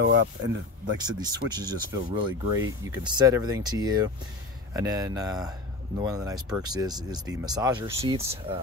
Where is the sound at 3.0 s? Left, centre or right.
Centre.